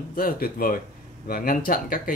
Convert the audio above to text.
Rất là tuyệt vời và ngăn chặn các cái.